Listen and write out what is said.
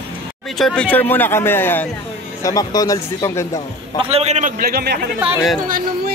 Picture picture muna kami, ayan. Sa McDonald's dito, ang ganda oh. Bakla, wag ka na mag-vlog, mamaya ka na. Ayan. Ano mo.